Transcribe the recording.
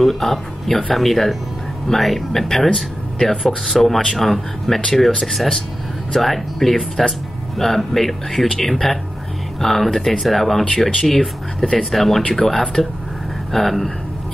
Up in a family that my parents, they are focused so much on material success. So I believe that's made a huge impact on the things that I want to achieve, the things that I want to go after.